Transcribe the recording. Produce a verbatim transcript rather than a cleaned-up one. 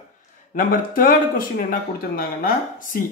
Number third question என்ன கொடுத்துருந்தாங்கன்னா C.